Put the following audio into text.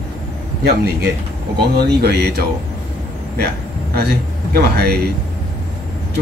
15年嘅，我講咗呢句嘢就咩啊？睇下先，今日係。